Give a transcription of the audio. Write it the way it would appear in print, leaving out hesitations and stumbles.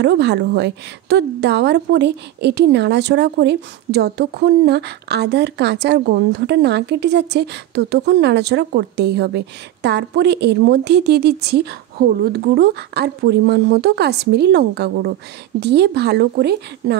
আরও ভালো হয়। তো দেওয়ার পরে এটি নাড়াচড়া করে যতক্ষণ না আদার কাঁচার গন্ধটা না কেটে যাচ্ছে ততক্ষণ নাড়াচড়া করতেই হবে। তারপরে এর মধ্যে দিয়ে দিচ্ছি হলুদ গুঁড়ো আর পরিমাণ মতো কাশ্মীরি লঙ্কা গুঁড়ো দিয়ে ভালো করে।